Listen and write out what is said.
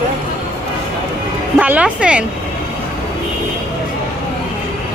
ভালো আছেন?